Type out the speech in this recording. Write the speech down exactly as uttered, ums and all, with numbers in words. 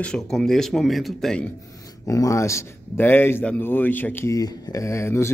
Como nesse momento tem umas dez da noite aqui é, nos